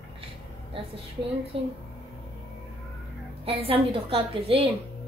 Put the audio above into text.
Das ist Schwänchen. Ja, das haben die doch gerade gesehen.